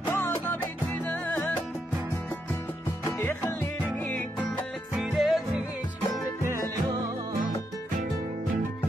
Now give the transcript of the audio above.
Pas d'habitude. يخليني نكمل لك سيداتي شحال.